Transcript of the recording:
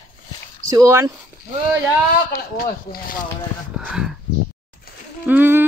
สิอ้วน เออ ยากละ โอ้ย กูยังว่าอะไรนะ